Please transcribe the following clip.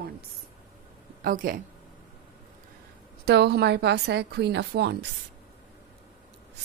Okay, तो हमारे पास है queen of wands.